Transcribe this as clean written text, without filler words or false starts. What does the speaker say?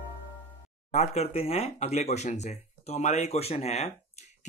Start करते हैं अगले क्वेश्चन से। तो हमारा ये क्वेश्चन है कि